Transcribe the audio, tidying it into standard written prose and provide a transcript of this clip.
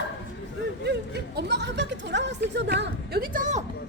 엄마가 한 바퀴 돌아왔어, 희선아. 여기 있죠?